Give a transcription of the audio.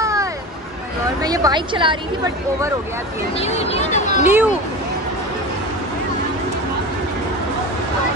और मैं ये बाइक चला रही थी बट ओवर हो गया न्यू।